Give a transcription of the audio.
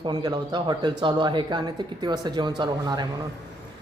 Phone केला होता, hotel चालू आहे का आणि ते किती वाजता जेवण चालू होणार आहे म्हणून.